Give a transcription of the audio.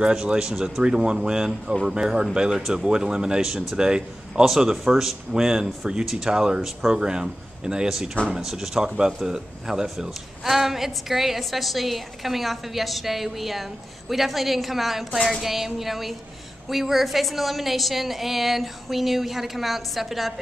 Congratulations, a 3-1 win over Mary Hardin-Baylor to avoid elimination today. Also, the first win for UT Tyler's program in the ASC tournament. So just talk about how that feels. It's great, especially coming off of yesterday. We definitely didn't come out and play our game. You know, we were facing elimination, and we knew we had to come out and step it up.